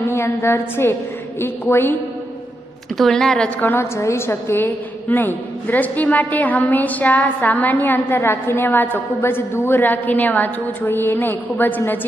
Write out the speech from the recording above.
એની અંદર છે એ કોઈ ધૂળના રજકણો જઈ શકે નહીં. દ્રષ્ટિ માટે હંમેશા સામાન્ય અંતર રાખીને વાંચો, ખૂબ જ દૂર રાખીને વાંચવું જોઈએ નહીં, ખૂબ જ નજીક.